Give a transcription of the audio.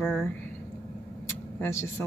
That's just a